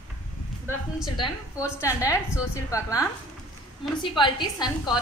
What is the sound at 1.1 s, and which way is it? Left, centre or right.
A woman's voice, centre.